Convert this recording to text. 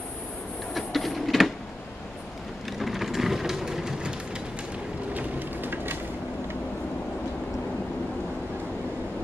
(no speech)